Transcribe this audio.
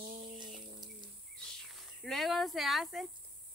Luego se hace.